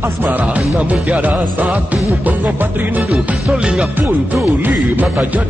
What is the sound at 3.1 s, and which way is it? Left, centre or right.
Music, centre.